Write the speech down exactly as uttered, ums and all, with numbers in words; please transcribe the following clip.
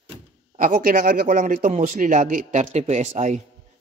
Ako, kinakarga ko lang rito mostly lagi thirty P S I.